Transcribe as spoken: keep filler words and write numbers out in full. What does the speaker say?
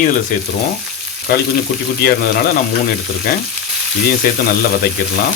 இதில் சேர்த்துருவோம். தக்காளி கொஞ்சம் குட்டி குட்டியாக இருந்ததுனால நான் மூணு எடுத்திருக்கேன். இதையும் சேர்த்து நல்லா வதக்கிடலாம்.